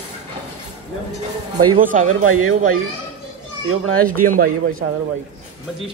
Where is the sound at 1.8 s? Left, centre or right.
Right.